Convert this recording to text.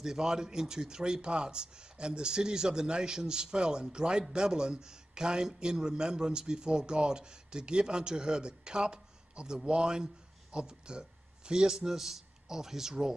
Divided into three parts, and the cities of the nations fell, and great Babylon came in remembrance before God to give unto her the cup of the wine of the fierceness of his wrath.